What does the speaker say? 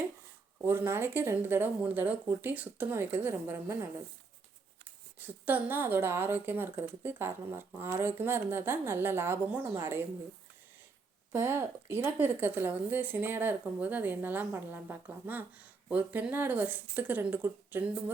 ஒரு நாளைக்கு 2 தடவை 3 தடவை கூட்டி சுத்தமாக வைக்கிறது ரொம்ப ரொம்ப நல்லது. சுத்தம் தான் அதோட ஆரோக்கியமாக இருக்கிறதுக்கு காரணமாக இருக்கும். ஆரோக்கியமாக இருந்தால் தான் நல்ல லாபமும் நம்ம அடைய முடியும். இப்போ இனப்பெருக்கத்தில் வந்து சினையாடாக இருக்கும்போது அது என்னெல்லாம் பண்ணலாம்னு பார்க்கலாமா? ஒரு பெண்ணாடு வருஷத்துக்கு 2 முறை.